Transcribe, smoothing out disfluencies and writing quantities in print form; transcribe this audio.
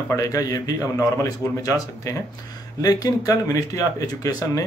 पड़ेगा, ये भी अब नॉर्मल स्कूल में जा सकते हैं। लेकिन कल ministry of education ने